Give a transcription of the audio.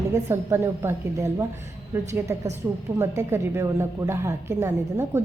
ಸ್ವಲ್ಪನೇ ಉಪ್ಪು ಹಾಕಿದ್ದೆ ಅಲ್ವಾ, ರುಚಿಗೆ ತಕ್ಕಷ್ಟು ಉಪ್ಪು ಮತ್ತು ಕರಿಬೇವನ್ನು ಕೂಡ ಹಾಕಿ ನಾನು ಇದನ್ನು ಕುದಿ.